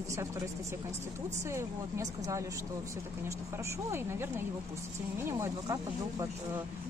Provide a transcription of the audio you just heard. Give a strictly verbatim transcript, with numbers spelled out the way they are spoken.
шестьдесят второй статье Конституции. Вот, мне сказали, что все это, конечно, хорошо, и, наверное, его пустят. Тем не менее, мой адвокат подвел под э,